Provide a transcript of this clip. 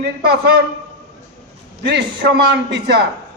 নির্বাচন, দৃশ্যমান বিচার।